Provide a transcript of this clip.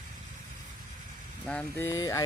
Nanti.